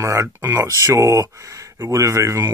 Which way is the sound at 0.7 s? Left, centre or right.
Right.